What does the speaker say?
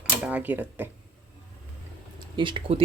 ಅದಾಗಿರುತ್ತೆ. ಇಷ್ಟು ಕುದಿ.